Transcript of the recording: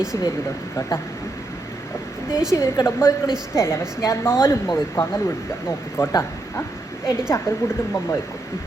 ദേഷ്യം വരുന്നത് നോക്കിക്കോട്ടാ. ദേഷ്യം വരുക്കട, ഉമ്മ വെക്കണ ഇഷ്ടമല്ല, പക്ഷെ ഞാൻ എന്നാലും ഉമ്മ വെക്കും, അങ്ങനെ വിടില്ല. നോക്കിക്കോട്ടാ. ആ എന്റെ ചക്കര കൂട്ടിട്ട് ഉമ്മ വെക്കും.